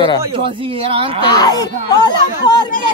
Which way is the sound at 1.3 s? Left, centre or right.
Centre.